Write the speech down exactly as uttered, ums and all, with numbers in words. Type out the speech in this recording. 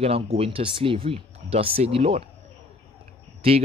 gonna go into slavery. Thus said the Lord. They